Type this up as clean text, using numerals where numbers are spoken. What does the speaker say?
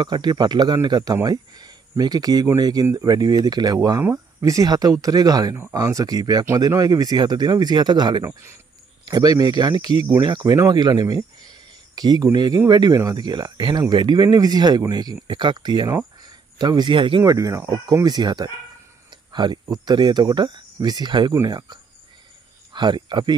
කට්ටිය පටල ගන්න එකක් තමයි මේකේ කී ගුණයකින් වැඩි වේද කියලා ඇහුවාම 27 උත්තරේ ගහලා එනවා. ආන්සර් කීපයක්ම දෙනවා. ඒකේ 27 තියෙනවා, 27 ගහලා එනවා. හැබැයි මේ කියන්නේ කී ගුණයක් වෙනවා කියලා නෙමෙයි, කී ගුණයකින් වැඩි වෙනවද කියලා. එහෙනම් වැඩි වෙන්නේ 26 ගුණයකින්. එකක් තියෙනවා, තව 26කින් වැඩි වෙනවා. ඔක්කොම 27යි. හරි. උත්තරේ එතකොට 26 ගුණයක්. හරි. අපි.